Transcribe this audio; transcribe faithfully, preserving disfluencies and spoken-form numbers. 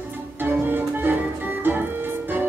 (no speech)